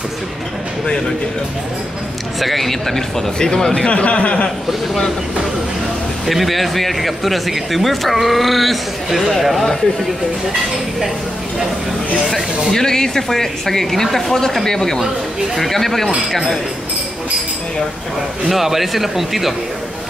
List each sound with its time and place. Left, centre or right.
2.4 s speech: centre
3.8 s speech: left
6.2 s speech: centre
12.3 s speech: centre
18.5 s speech: centre